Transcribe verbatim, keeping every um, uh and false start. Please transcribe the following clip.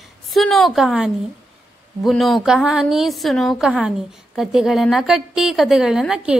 सुनो कहानी, बुनो कहानी, सुनो कहानी. ಕತೆಗಳನ್ನು ಕಟ್ಟಿ, ಕತೆಗಳನ್ನು ಕೇಳಿ.